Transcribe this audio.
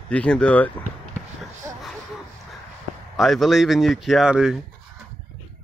You can do it. I believe in you, Keanu.